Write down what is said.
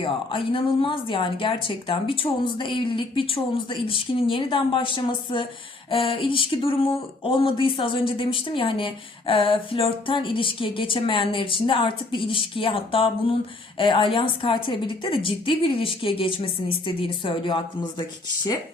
Ay inanılmaz yani gerçekten. Birçoğunuzda evlilik, birçoğunuzda ilişkinin yeniden başlaması, ilişki durumu olmadıysa az önce demiştim ya hani flörtten ilişkiye geçemeyenler için de artık bir ilişkiye, hatta bunun alyans kartıyla birlikte de ciddi bir ilişkiye geçmesini istediğini söylüyor aklımızdaki kişi.